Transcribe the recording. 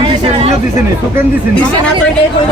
ইয়ে দিছে নি, টোকেন দিছে নি? দিছে না তো, এটাই।